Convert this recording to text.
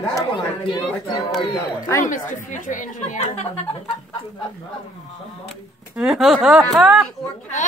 That one I can't fight that one. Come on, Mr. Future Engineer. Or.